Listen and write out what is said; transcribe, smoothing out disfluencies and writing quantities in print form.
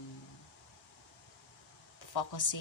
Focusing.